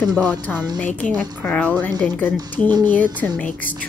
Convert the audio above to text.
The bottom, making a curl, and then continue to make